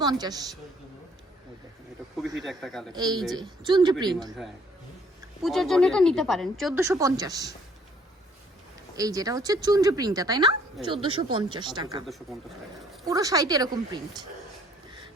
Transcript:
50। এই দেখেন, এটা খুবই হিট একটা কালেকশন। এই যে চুনরি প্রিন্ট। হ্যাঁ। পূজার জন্য এটা নিতে পারেন, 1450। এই যেটা হচ্ছে চুনরি প্রিন্টটা, তাই না? 1450 টাকা। 1450 টাকা। পুরো শাড়িতে এরকম প্রিন্ট।